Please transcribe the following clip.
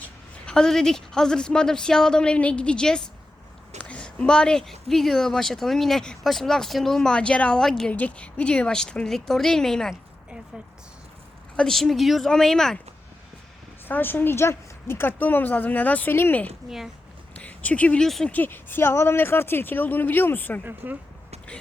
Hazır dedik. Hazırız madem siyah adamın evine gideceğiz. Bari videoyu başlatalım. Yine başımıza aksiyon dolu maceralar gelecek. Videoyu başlatalım dedik. Doğru değil mi Eymen? Evet. Hadi şimdi gidiyoruz ama Eymen. Sana şunu diyeceğim. Dikkatli olmamız lazım. Neden söyleyeyim mi? Niye? Çünkü biliyorsun ki siyah adam ne kadar tehlikeli olduğunu biliyor musun? Hı.